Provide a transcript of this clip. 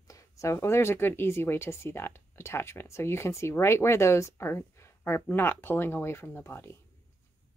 So, oh, there's a good easy way to see that attachment. So you can see right where those are not pulling away from the body.